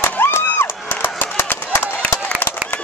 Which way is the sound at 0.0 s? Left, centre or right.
Left.